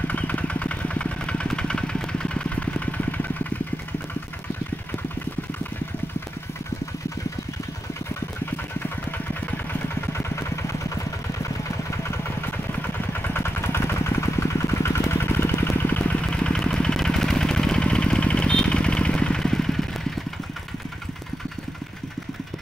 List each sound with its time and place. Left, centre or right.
0.1 s vehicle: left
10.1 s vehicle: left
12.0 s engine: left
12.7 s vehicle: left
13.4 s vehicle: left
16.3 s engine: centre
16.7 s vehicle: centre